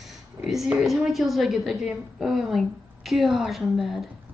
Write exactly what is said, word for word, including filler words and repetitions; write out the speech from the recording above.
Are you serious? How many kills did I get that game? Oh my gosh, I'm bad.